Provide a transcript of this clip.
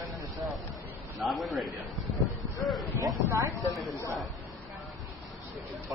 Nodwin Radio. 10 minutes out.